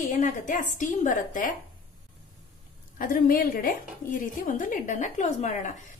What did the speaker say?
ಏನಾಗುತ್ತೆ, ಆ ಸ್ಟೀಮ್ ಬರುತ್ತೆ. ಅದ್ರ ಮೇಲ್ಗಡೆ ಈ ರೀತಿ ಒಂದು ಲಿಡ್ ಅನ್ನ ಕ್ಲೋಸ್ ಮಾಡೋಣ.